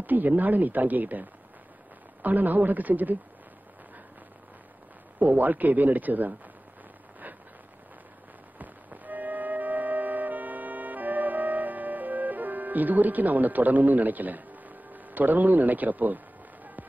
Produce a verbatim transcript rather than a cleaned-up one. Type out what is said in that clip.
என்னால நீ தாங்கிக்கிட்ட. ஆனா நான் உனக்கு செஞ்சது உன் வாழ்க்கையை வீணடிச்சதுதான். இதுவரைக்கும் நான் உன்னை தொடணும்னு நினைக்கல. தொடணும்னு நினைக்கிறப்போ.